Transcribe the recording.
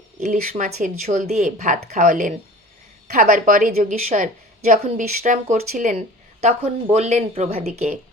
ইলিশ মাছের ঝোল দিয়ে ভাত খাওয়ালেন। খাবার পরে যোগীশ্বর যখন বিশ্রাম করছিলেন তখন বললেন প্রভাদিকে।